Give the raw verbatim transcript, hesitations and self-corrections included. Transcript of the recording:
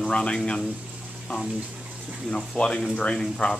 Running and um, you know, flooding and draining properly.